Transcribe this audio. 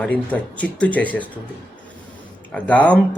మరింత చిత్తు చేసేస్తుంది.